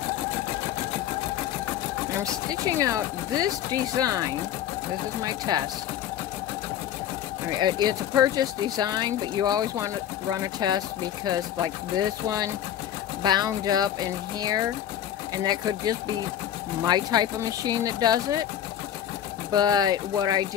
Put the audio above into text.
I'm stitching out this design. This is my test. It's a purchase design, but you always want to run a test because like this one bound up in here, and that could just be my type of machine that does it. But what I